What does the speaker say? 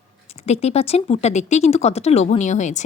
দেখতেই পাচ্ছেন পুরটা দেখতেই কিন্তু কতটা লোভনীয় হয়েছে।